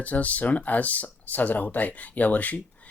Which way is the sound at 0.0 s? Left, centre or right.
Left.